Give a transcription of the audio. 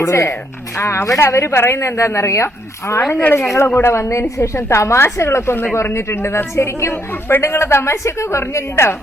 അവിടെ അവര് പറയുന്നത് എന്താണെന്നറിയോ? ആണുങ്ങൾ ഞങ്ങളെ കൂടെ വന്നതിന് ശേഷം തമാശകളൊക്കെ ഒന്ന് കുറഞ്ഞിട്ടുണ്ട്. ശരിക്കും പെണ്ണുങ്ങളെ തമാശയൊക്കെ കുറഞ്ഞിട്ടുണ്ടോ?